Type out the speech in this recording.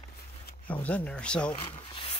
That was in there. So.